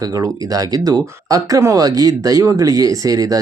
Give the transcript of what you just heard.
ಇದಾಗಿದ್ದು, ಅಕ್ರಮವಾಗಿ ದೈವಗಳಿಗೆ ಸೇರಿದ.